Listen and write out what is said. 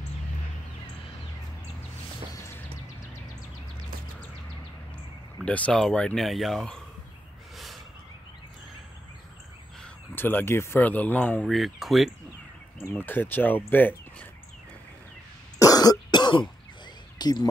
That's all right now, y'all. Until I get further along real quick, I'm gonna cut y'all back. Keep my